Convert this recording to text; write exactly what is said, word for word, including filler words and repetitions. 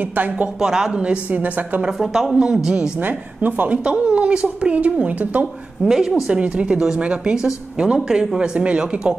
Está incorporado nesse, nessa câmera frontal não diz, né? Não fala. Então não me surpreende muito. Então, mesmo sendo de trinta e dois megapixels, eu não creio que vai ser melhor que qualquer